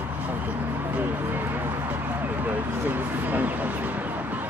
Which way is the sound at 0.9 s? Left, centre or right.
Right.